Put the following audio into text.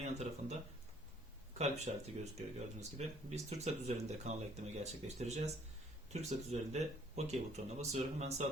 Yan tarafında kalp işareti gözüküyor gördüğünüz gibi. Biz TürkSat üzerinde kanal ekleme gerçekleştireceğiz. TürkSat üzerinde OK butonuna basıyorum. Hemen sağ